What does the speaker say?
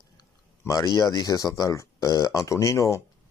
María, dice San Antonino,